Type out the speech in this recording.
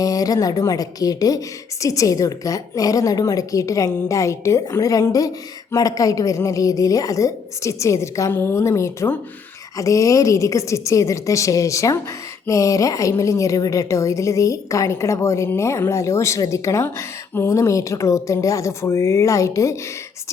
നേരെ നടുമടക്കിയിട്ട് സ്റ്റിച്ച് ചെയ്ത് കൊടുക്കുക. നേരെ നടുമടക്കിയിട്ട് രണ്ടായിട്ട് നമ്മൾ രണ്ട് മടക്കായിട്ട് വരുന്ന രീതിയിൽ അത് സ്റ്റിച്ച് ചെയ്തെടുക്കുക. 3 മീറ്ററും അതേ രീതിക്ക് സ്റ്റിച്ച് ചെയ്തെടുത്ത ശേഷം നേരെ അയിമൽ ഞെറിവിടട്ടോ. ഇതിലിത് കാണിക്കണ പോലെ തന്നെ നമ്മൾ നല്ലോണം ശ്രദ്ധിക്കണം. 3 മീറ്റർ ക്ലോത്ത് ഉണ്ട്, അത് ഫുള്ളായിട്ട്.